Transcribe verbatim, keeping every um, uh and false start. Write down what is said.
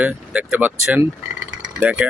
দেখতে পাচ্ছেন, দেখেন।